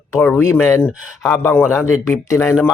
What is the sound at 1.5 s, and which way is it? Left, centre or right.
Speech, left.